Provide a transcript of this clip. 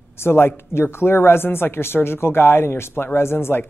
So like your clear resins, like your surgical guide and your splint resins, like